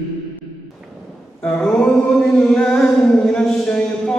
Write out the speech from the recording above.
أعوذ بالله من الشيطان.